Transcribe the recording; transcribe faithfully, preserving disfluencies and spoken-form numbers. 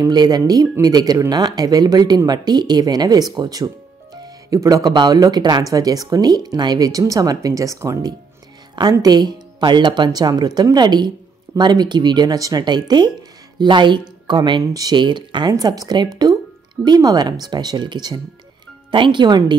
లేదండి, మీ దగ్గర ఉన్న అవైలబిలిటీని బట్టి ఏవైనా వేసుకోవచ్చు. ఇప్పుడు ఒక బౌల్లోకి ట్రాన్స్ఫర్ చేసుకుని నైవేద్యం సమర్పించేసుకోండి. అంతే, పళ్ళ పంచామృతం రెడీ. మరి మీకు ఈ వీడియో నచ్చినట్టయితే like, comment, share and subscribe to Bhimavaram special kitchen. Thank you అండి.